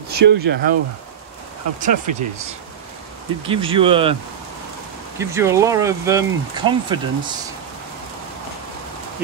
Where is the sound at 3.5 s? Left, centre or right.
Centre.